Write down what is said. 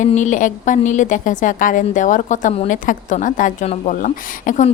নিলে একবার নিলে দেখা যায় কারেন্ট দেওয়ার কথা মনে থাকতো না, তার জন্য বললাম। এখন।